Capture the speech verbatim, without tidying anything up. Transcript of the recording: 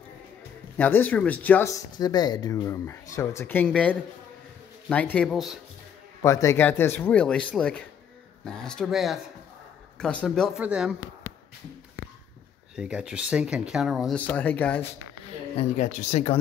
Now this room is just the bedroom. So it's a king bed, night tables, but they got this really slick master bath, custom built for them. So you got your sink and counter on this side, hey guys, and you got your sink on